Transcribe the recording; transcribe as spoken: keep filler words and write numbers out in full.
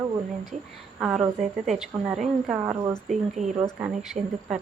ఊరి నుంచి ఆ రోజు అయితే తెచ్చుకున్నారు. ఇంకా ఆ రోజుది ఇంకా ఈ రోజు కనెక్షన్ ఎందుకు.